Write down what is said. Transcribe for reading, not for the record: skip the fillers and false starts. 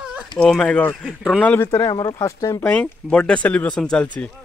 ଓ ମାଇ ଗଡ୍, tunnel ଭିତରେ ଆମର first time ପାଇଁ ବର୍ଥଡେ ସେଲିବ୍ରେସନ ଚାଲିଛି।